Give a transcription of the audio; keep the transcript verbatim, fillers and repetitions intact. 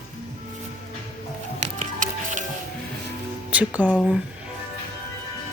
Цікаво.